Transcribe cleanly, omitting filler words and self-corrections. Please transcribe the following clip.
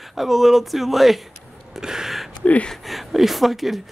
I'm a little too late. He fucking.